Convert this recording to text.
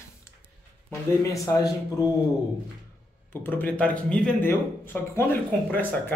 Mandei mensagem pro proprietário que me vendeu. Só que quando ele comprou essa